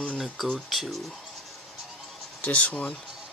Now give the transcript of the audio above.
I'm gonna go to this one.